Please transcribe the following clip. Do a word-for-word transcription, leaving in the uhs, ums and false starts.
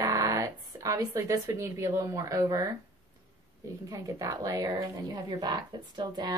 That obviously this would need to be a little more over. So you can kind of get that layer, and then you have your back that's still down.